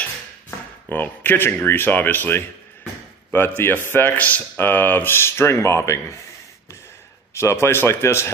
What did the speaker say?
Well, kitchen grease, obviously, but the effects of string mopping. So a place like this